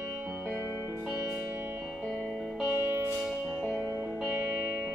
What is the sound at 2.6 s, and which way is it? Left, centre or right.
Music, right.